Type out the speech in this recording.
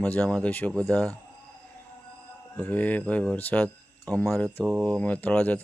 મજામાં તો છો બધા? હવે ભાઈ વરસાદ અમારે તો અમે તળાજા.